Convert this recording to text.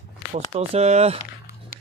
Kosto sé.